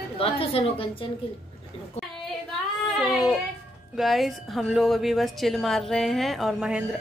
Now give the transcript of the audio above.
बात तो सुनो कंचन की। तो गाइस हम लोग अभी बस चिल मार रहे हैं और महेंद्र।